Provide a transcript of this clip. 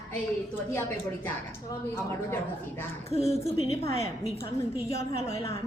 ไอตัวที่เอาไปบริจาคอะเอามาลดหย่อนภาษีได้ คือพิมรี่พายอ่ะมีครั้งหนึ่งที่ยอด500 ล้าน